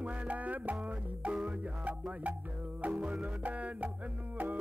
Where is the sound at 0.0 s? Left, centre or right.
Right.